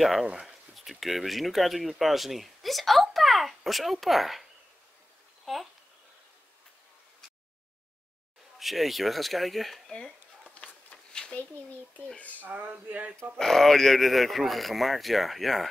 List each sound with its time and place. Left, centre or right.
0.0 s speech: centre
8.5 s speech: centre
10.6 s a sound: centre
12.2 s speech: left
12.4 s speech: right
13.4 s speech: centre